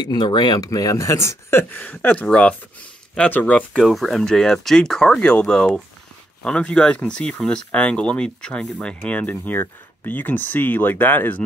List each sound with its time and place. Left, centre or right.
0.0 s speech: left
0.7 s speech: left
1.8 s speech: left
3.7 s speech: centre
5.2 s speech: centre